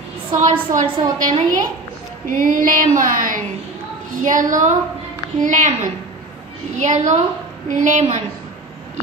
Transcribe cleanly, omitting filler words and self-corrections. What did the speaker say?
Salt, salt से होता है ना ये lemon, yellow lemon, yellow lemon.